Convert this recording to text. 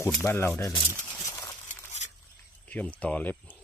ขุดบ้านเราได้เลย เชื่อมต่อเล็บ